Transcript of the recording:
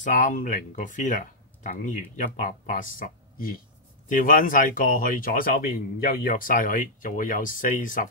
30個 theta 等於182。調翻晒過去左手邊，然之後約晒佢，就會有40。